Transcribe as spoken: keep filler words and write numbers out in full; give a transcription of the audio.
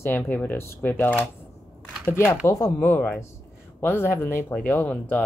Sandpaper to scrape that off. But yeah, both are motorized. One doesn't have the nameplate, the other one does.